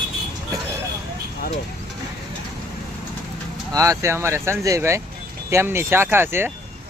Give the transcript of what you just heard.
આ છે અમારે સંજયભાઈ, તેમની શાખા છે.